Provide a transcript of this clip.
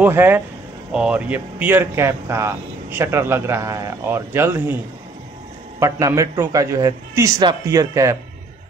है और ये पियर कैप का शटर लग रहा है और जल्द ही पटना मेट्रो का जो है तीसरा पियर कैप।